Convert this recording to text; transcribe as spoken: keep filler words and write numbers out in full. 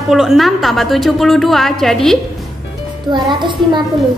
puluh enam tambah tujuh puluh dua jadi dua ratus lima puluh.